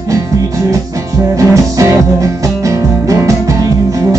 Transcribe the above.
Features some traveling sailors looking for the usual.